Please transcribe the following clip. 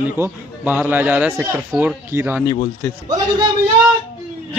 को बाहर लाया जा रहा है, सेक्टर 4 की रानी बोलते।